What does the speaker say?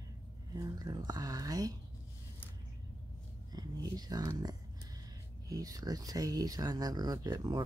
And a little eye. And he's on the, let's say he's on the little bit more.